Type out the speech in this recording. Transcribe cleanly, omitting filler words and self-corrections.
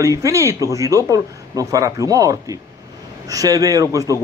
All'infinito, così dopo non farà più morti. Se è vero questo.